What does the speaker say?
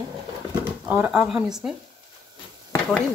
और अब हम इसमें थोड़ी।